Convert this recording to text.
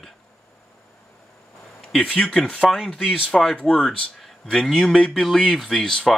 If you can find these 5 words, then you may believe these 5.